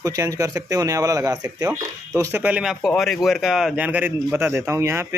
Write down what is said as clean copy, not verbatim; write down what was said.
को चेंज कर सकते हो, नया वाला लगा सकते हो। तो उससे पहले मैं आपको और एक वायर का जानकारी बता देता हूँ। यहाँ पे।